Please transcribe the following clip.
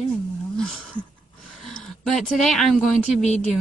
But today I'm going to be doing